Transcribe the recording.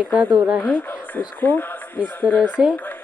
का दोरा है उसको इस तरह से।